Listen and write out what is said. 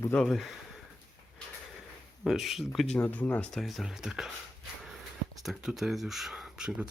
Budowy. No już godzina 12 jest, ale tak. Jest tak, tutaj jest już przygotowane.